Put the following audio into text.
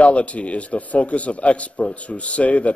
Reality is the focus of experts who say that